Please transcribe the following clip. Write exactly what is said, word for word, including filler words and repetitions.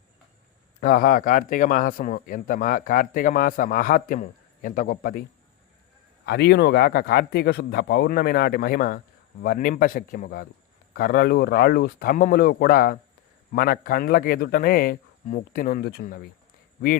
ఆహా, కార్తీక మాసము ఎంత మా కార్తీక మాస మాహాత్మ్యము ఎంత గొప్పది! అదియునుగాక కార్తీక శుద్ధ పౌర్ణమి నాటి మహిమ వర్ణింపశక్యము కాదు. కర్రలు, రాళ్ళు, స్తంభములు కూడా మన కండ్లకు ఎదుటనే ముక్తి నొందుచున్నవి. వీ.